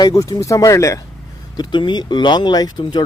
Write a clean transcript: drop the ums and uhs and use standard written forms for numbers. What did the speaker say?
काही गोष्टी मी सांभाळल्या तर तुम्ही लॉंग लाईफ तुमच्या.